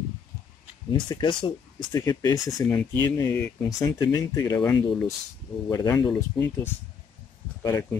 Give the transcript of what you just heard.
En este caso, este GPS se mantiene constantemente grabando o guardando los puntos para